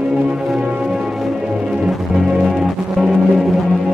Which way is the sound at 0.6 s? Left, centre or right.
Centre.